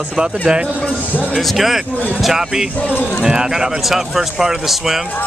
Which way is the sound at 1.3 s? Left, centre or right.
Centre.